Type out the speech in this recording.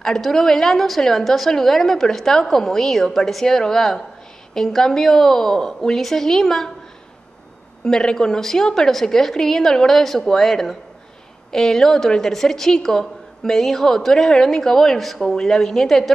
Arturo Belano se levantó a saludarme, pero estaba como ido, parecía drogado. En cambio, Ulises Lima me reconoció, pero se quedó escribiendo al borde de su cuaderno. El otro, el tercer chico, me dijo, tú eres Verónica Volkow, la bisnieta de